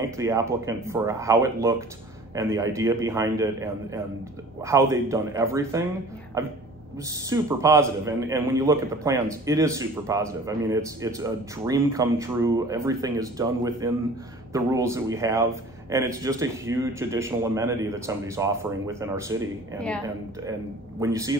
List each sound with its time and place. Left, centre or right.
0.2 s a man's voice: centre
7.1 s a man's voice: centre
21.0 s a man's voice: centre